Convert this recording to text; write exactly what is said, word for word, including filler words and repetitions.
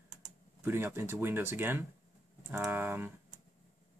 Booting up into Windows again. Um,